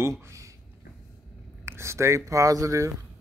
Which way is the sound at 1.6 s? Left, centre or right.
Right.